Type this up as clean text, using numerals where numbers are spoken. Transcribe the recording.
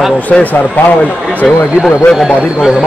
Con César, Pavel, se ve un equipo que puede combatir con los demás.